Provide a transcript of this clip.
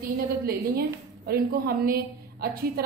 3 अदद ले ली हैं और इनको हमने अच्छी तरह।